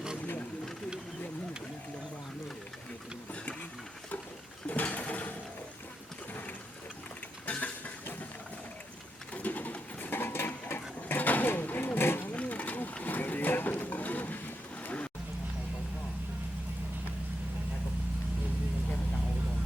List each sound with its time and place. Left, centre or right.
4.6 s sewing machine: left
7.4 s a sound: left
9.3 s bird: left
12.3 s roaring cats: left
13.0 s horse: left